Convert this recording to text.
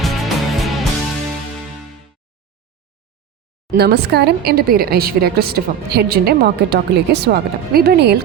നമസ്കാരം, എന്റെ പേര് ഐശ്വര്യ ക്രിസ്റ്റഫർ. ഹെഡ്ജിന്റെ മാർക്കറ്റ് ടോക്കിലേക്ക് സ്വാഗതം. വിപണിയിൽ